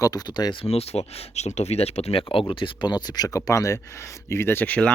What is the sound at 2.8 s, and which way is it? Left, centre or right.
Speech, left.